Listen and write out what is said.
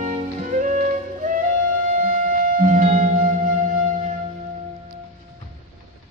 (no speech)